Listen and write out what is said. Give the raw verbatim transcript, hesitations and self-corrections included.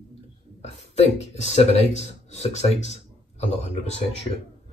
I think it's seven eighths, six eighths, I'm not a hundred percent sure.